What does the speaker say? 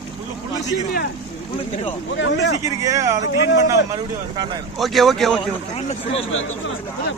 புல்லு சிக்கிருக்கு, அதை க்ளீன் பண்ணா மறுபடியும் ஸ்டார்ட் ஆயிரும். Okay okay okay okay.